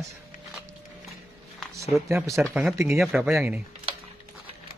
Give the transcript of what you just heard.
Serutnya besar banget, tingginya berapa yang ini?